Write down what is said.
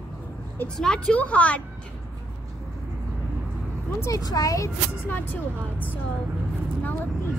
It's not too hot. Once I try it, this is not too hot. So now let me.